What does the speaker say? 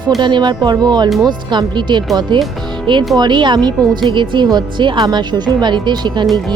ফোঁটা নেওয়ার পর্ব অলমোস্ট কমপ্লিটের পথে। এরপরেই আমি পৌঁছে গেছি হচ্ছে আমার শ্বশুর বাড়িতে। সেখানে গিয়ে।